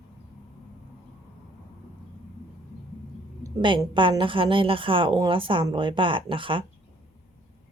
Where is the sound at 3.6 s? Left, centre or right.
Centre.